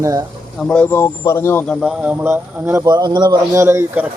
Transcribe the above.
പിന്നെ നമ്മൾ പറഞ്ഞു നോക്കണ്ട, നമ്മൾ അങ്ങനെ പറഞ്ഞാൽ കറക്റ്റ്.